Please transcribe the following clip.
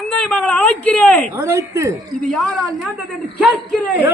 தங்கை மகளை அழைக்கிறேன். அழைத்து இது யாரால் நேர்ந்தது என்று கேட்கிறேன்.